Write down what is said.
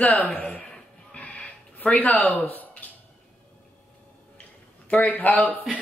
Go. Freak hoes. Freak hoes.